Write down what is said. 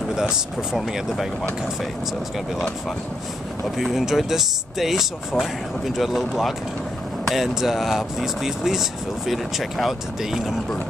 With us performing at the Vagabond Cafe. So it's going to be a lot of fun. Hope you enjoyed this day so far. Hope you enjoyed the little blog. And please, please, please feel free to check out day number